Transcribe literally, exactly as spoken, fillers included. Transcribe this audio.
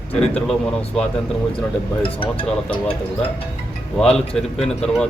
చరిత్రలో మనం స్వాతంత్రం వచ్చిన డెబ్బై ఐదు సంవత్సరాల తర్వాత కూడా వాళ్ళు చనిపోయిన తర్వాత.